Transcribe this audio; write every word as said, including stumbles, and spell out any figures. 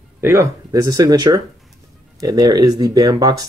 There you go. There's a signature. And there is the BAM box.